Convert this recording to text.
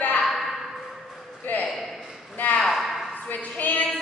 Back. Good. Now, switch hands.